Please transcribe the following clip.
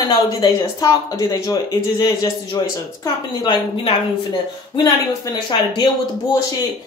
Know, did they just talk or did they just enjoy each other's company? Like, we not even finna try to deal with the bullshit.